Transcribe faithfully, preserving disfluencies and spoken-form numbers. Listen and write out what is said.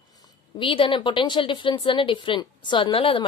We தானே, potential difference தானே different. So அதனால அதை.